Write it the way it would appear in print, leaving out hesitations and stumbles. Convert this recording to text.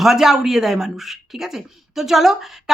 ধ্বজা উড়িয়ে দেয় মানুষ, ঠিক আছে? তো চলো।